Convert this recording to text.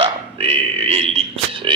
Elit.